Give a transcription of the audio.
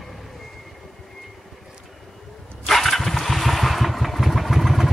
(no speech)